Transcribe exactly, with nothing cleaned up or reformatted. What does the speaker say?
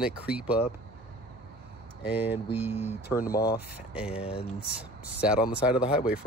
It creep up, and we turned them off and sat on the side of the highway for